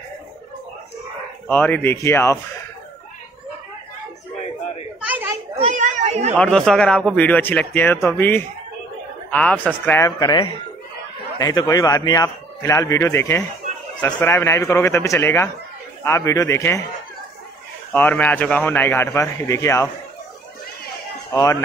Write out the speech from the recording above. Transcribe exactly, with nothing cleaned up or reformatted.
और ये देखिए आप। और दोस्तों अगर आपको वीडियो अच्छी लगती है तो भी आप सब्सक्राइब करें, नहीं तो कोई बात नहीं, आप फिलहाल वीडियो देखें, सब्सक्राइब नहीं भी करोगे तब भी चलेगा, आप वीडियो देखें। और मैं आ चुका हूँ नाई घाट पर, ये देखिए आप। और।